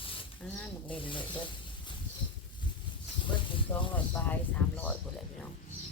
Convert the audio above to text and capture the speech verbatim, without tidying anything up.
อ่าหมักเด่นเลยเบิด เบิดอีกสองร้อยปลายสามร้อยหมดเลยพี่น้อง